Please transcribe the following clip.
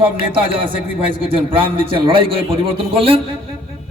সব নেতা যারা স্যাক্রিফাইস করছেন, প্রাণ দিচ্ছেন, লড়াই করে পরিবর্তন করলেন।